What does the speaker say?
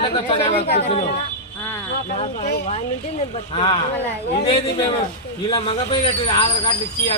ఇదేది మేము ఇలా మగపై కట్టి ఆధార్ కార్డులు ఇచ్చి.